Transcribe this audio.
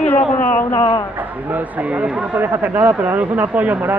Una... No, si... No podéis hacer nada, pero daros un apoyo moral.